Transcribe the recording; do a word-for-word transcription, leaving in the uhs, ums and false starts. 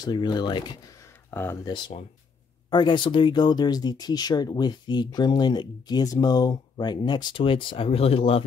Really, really like uh, this one. Alright guys, so there you go. There's the t-shirt with the Gremlin Gizmo right next to it. I really love